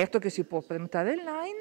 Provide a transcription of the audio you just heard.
Certo che si può prenotare online.